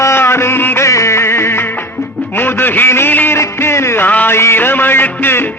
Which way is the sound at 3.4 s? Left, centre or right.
Left.